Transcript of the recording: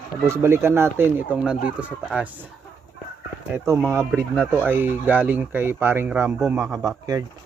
Tapos balikan natin itong nandito sa taas. Ito mga breed na to ay galing kay paring Rambo mga backyard.